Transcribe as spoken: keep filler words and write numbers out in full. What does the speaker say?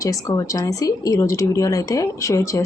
చేసుకోవచ్చు అనేసి ఈ రోజు వీడియోలో అయితే షేర్ చేస్తాను.